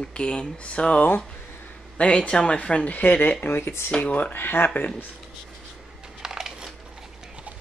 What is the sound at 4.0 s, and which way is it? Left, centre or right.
Speech, left.